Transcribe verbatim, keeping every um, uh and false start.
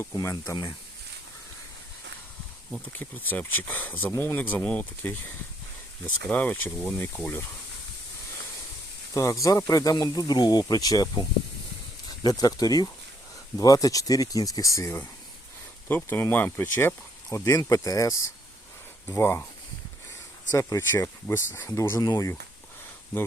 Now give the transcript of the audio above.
Документами. Ось такий прицепчик. Замовник замовив такий яскравий червоний колір. Так, зараз перейдемо до другого причепу. Для тракторів двадцять чотири кінських сили. Тобто ми маємо причеп один П Т С два. Це причеп без довжиною.